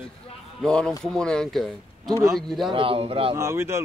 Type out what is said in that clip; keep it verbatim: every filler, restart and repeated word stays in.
No, non fumo neanche. Tu devi guidare. Bravo, bravo. No, guida.